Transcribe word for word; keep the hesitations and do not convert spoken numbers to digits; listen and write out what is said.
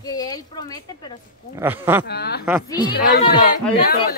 Que él promete, pero se cumple. Sí, ahí está, ahí está.